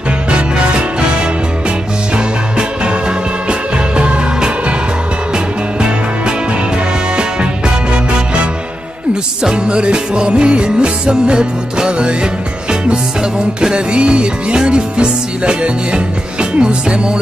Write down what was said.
Nous sommes les fourmis et nous sommes nés pour travailler. Nous savons que la vie est bien difficile à gagner. Nous aimons.